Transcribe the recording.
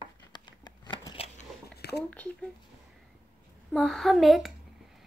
Goalkeeper. Mohammed.